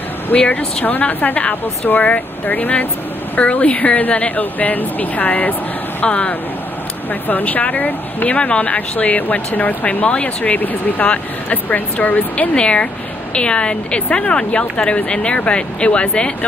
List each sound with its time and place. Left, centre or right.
0.3 s speech: left
6.0 s a woman's voice: left
7.2 s speech: left
12.5 s a woman's voice: left